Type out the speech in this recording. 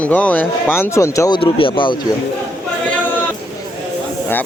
ઘઉં હે, 514 રૂપિયા ભાવ થયો.